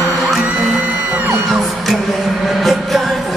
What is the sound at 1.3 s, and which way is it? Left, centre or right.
Music, centre.